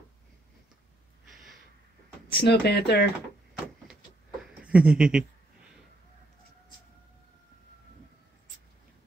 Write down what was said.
Snow Panther.